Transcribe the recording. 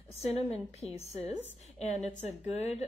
cinnamon pieces, and it's a good